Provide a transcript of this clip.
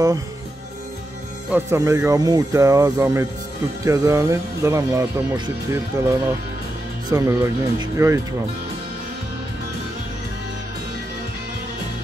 Azt hiszem, még a mute az, amit tud kezelni, de nem látom most itt hirtelen, a szemüveg nincs. Ja, itt van.